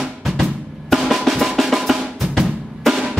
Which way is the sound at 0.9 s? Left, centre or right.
Centre.